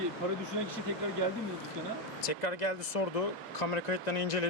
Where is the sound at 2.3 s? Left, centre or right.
Left.